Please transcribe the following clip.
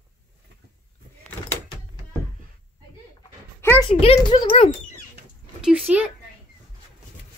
Harrison, get into the room. Do you see it?